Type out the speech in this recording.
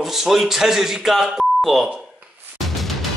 Svojí dceři říká k***o.